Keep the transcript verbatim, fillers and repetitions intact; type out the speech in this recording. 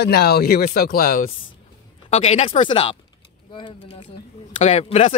No, you were so close. Okay, next person up. Go ahead, Vanessa. Okay, Vanessa.